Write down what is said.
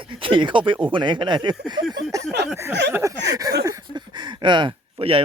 ขี่เข้าไปอู่ไหนก็ได้ เออพ่อใหญ่